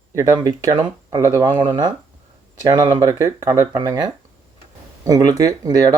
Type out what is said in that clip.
இடம் விற்கணும் அல்லது வாங்கணுன்னா சேனல் நம்பருக்கு கான்டாக்ட் பண்ணுங்கள். உங்களுக்கு இந்த இடம்.